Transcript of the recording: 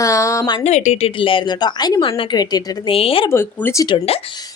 മണ്ണ് വെട്ടിയിട്ടിട്ടില്ലായിരുന്നു കേട്ടോ. അതിന് മണ്ണൊക്കെ വെട്ടിയിട്ടിട്ട് നേരെ പോയി കുളിച്ചിട്ടുണ്ട്.